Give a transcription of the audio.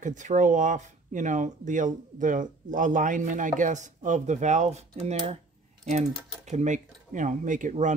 Could throw off, you know, the alignment, I guess, of the valve in there, and can make, you know, make it run.